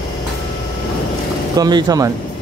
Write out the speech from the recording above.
关闭车门。